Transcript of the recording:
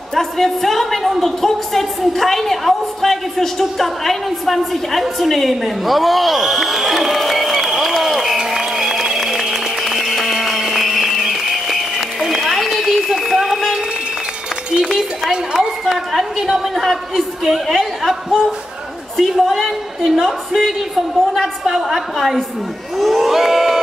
Dass wir Firmen unter Druck setzen, keine Aufträge für Stuttgart 21 anzunehmen. Bravo! Bravo! Und eine dieser Firmen, die einen Auftrag angenommen hat, ist GL Abbruch. Sie wollen den Nordflügel vom Bonatzbau abreißen.